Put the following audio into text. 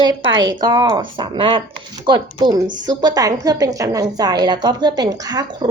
อยๆไปก็สามารถกดปุ่ม Super Thanks เพื่อเป็นกำลังใจแล้วก็เพื่อเป็นค่าครู